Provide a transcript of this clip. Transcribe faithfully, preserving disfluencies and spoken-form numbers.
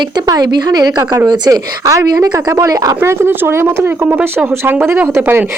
দেখতে পায় বিহানের কাকা রয়েছে। আর বিহানের কাকা বলে, আপনারা কিন্তু চোরের মতন এরকমভাবে সাংবাদিকরা হতে পারেন।